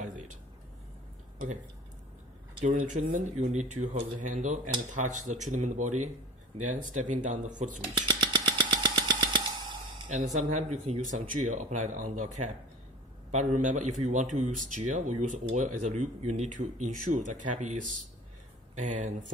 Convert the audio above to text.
It. Okay. During the treatment, you need to hold the handle and touch the treatment body, then stepping down the footswitch. And sometimes you can use some gel applied on the cap. But remember, if you want to use gel or use oil as a lube, you need to ensure the cap is and